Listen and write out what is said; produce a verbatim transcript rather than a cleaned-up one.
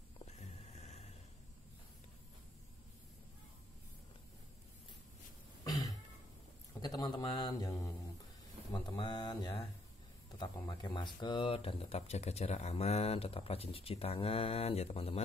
Oke teman-teman, yang teman-teman ya tetap memakai masker dan tetap jaga jarak aman, tetap rajin cuci tangan ya teman-teman.